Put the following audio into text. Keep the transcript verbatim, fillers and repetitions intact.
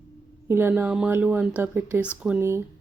ఇలా నామాలు అంతా పెట్టేసుకొని.